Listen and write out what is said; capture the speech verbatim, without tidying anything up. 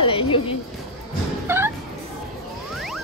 여기.